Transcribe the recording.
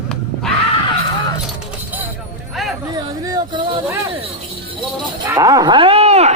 ఆహా!